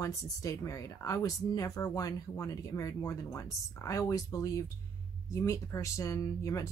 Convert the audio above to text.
Once and stayed married. I was never one who wanted to get married more than once. I always believed you meet the person, you're meant to.